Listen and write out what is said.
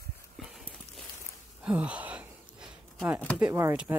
Oh, right, I'm a bit worried about